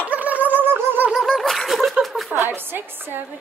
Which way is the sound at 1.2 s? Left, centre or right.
Centre.